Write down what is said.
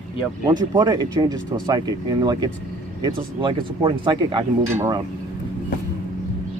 Yep. Once you put it, it changes to a psychic, and like it's like a supporting psychic. I can move him around.